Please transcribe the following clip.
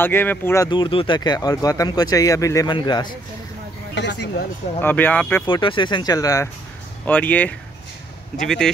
आगे में पूरा दूर दूर तक है। और गौतम को चाहिए अभी लेमन ग्रास। अब यहाँ पे फोटो सेशन चल रहा है और ये जीवितेश।